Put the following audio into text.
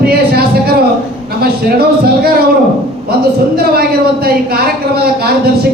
ಪ್ರಿಯ ಶಾಸಕರು ನಮ್ಮ ಶರಣು ಸಲಗರ್ ಅವರು ಒಂದು ಸುಂದರವಾಗಿರುವಂತಹ ಈ ಕಾರ್ಯಕ್ರಮದ ಕಾರ್ಯದರ್ಶಿ.